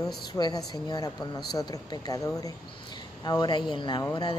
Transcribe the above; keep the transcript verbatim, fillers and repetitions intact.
Ruega, Señora, por nosotros pecadores, ahora y en la hora de